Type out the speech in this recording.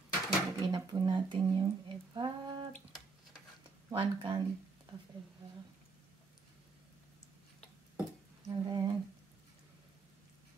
Ilagay na po natin yung evap. 1 can of evap. And then,